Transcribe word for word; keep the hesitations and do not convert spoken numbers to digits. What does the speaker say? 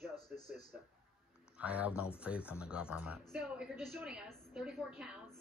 Justice system. I have no faith in the government. So if you're just joining us, thirty-four counts.